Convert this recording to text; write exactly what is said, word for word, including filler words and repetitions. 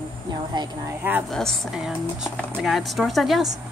You know, hey, can I have this? And the guy at the store said yes.